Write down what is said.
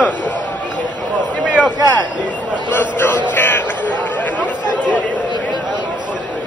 Give me your cash. Let's go, cat.